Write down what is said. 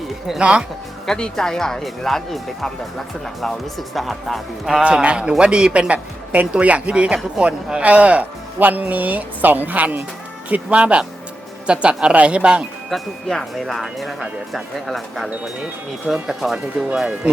เนาะ ก็ดีใจค่ะ เห็นร้านอื่นไปทำแบบลักษณะเรารู้สึกสะอาดตาดี ใช่ไหมหนูว่าดีเป็นแบบเป็นตัวอย่างที่ดีกับทุกคน เออ วันนี้ 2,000 คิดว่าแบบจะจัดอะไรให้บ้าง ก็ทุกอย่างในร้านนี่แหละค่ะ เดี๋ยวจัดให้อลังการเลยวันนี้มีเพิ่มกระท้อนให้ด้วย